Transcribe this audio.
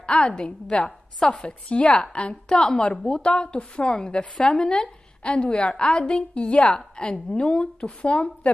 Adding the suffix ya and ta marbuta to form the feminine, and we are adding ya and noon to form the